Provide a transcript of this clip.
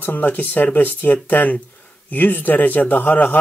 Altındaki serbestiyetten 100 derece daha rahat.